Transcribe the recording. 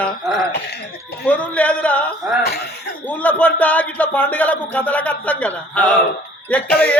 పొరుగు లేదురా. ఊళ్ళ పంట ఇట్లా పండుగలకు కథలకు వస్తాం కదా. ఎక్కడ.